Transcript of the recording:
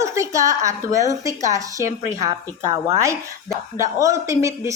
Healthy ka at wealthy ka, syempre happy ka. Why? The ultimate.